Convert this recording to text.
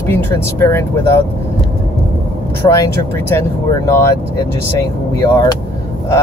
Being transparent without trying to pretend who we're not and just saying who we are.